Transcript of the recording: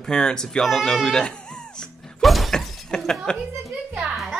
Parents, if you all don't know who that is. No, he's a good guy.